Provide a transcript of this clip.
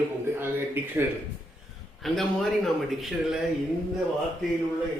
இருக்கும் டிக்ஷனரி. அந்த மாதிரி நம்ம டிக்ஷனரியில் இந்த வார்த்தையில் உள்ள.